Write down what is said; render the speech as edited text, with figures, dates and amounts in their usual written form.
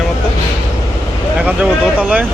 মতো। এখন যাবো দোতলায়।